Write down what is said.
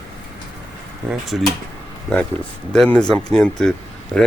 Nie? Czyli najpierw denny zamknięty,